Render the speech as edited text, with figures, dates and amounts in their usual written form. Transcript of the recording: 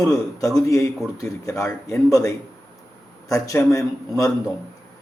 ஒரு தகுதியை கொடுத்திருக்கிறாள் என்பதை தற்சமயம் உணர்ந்தோம்.